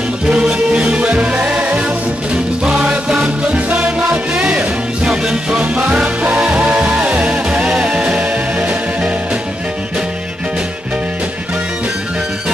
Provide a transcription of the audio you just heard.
I'm through with you at last. As far as I'm concerned, my dear, you're something from my past.